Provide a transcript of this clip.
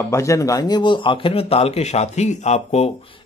भजन गाएंगे वो आखिर में ताल के साथ ही आपको।